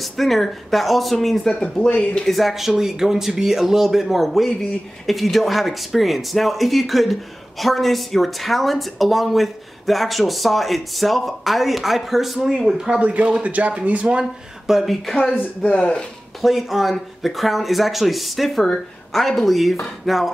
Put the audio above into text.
Thinner, that also means that the blade is actually going to be a little bit more wavy if you don't have experience. Now, if you could harness your talent along with the actual saw itself, I personally would probably go with the Japanese one, but because the plate on the crown is actually stiffer, I believe, now.